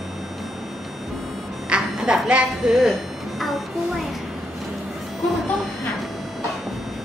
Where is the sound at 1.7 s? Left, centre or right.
Centre.